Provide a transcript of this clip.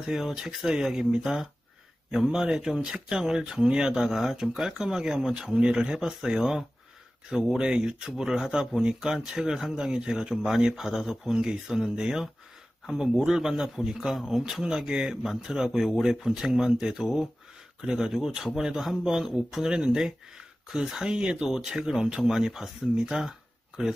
안녕하세요. 책사 이야기입니다. 연말에 좀 책장을 정리하다가 좀 깔끔하게 한번 정리를 해봤어요. 그래서 올해 유튜브를 하다 보니까 책을 상당히 제가 좀 많이 받아서 본 게 있었는데요. 한번 뭐를 봤나 보니까 엄청나게 많더라고요. 올해 본 책만 돼도. 그래가지고 저번에도 한번 오픈을 했는데 그 사이에도 책을 엄청 많이 봤습니다. 그래서